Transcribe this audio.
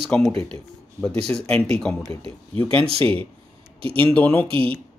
Commutative, but this is anti commutative. You can say कि इन दोनों की